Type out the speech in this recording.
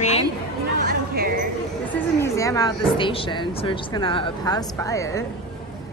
Mean? You know, I don't care. This is a museum out at the station, so we're just gonna pass by it.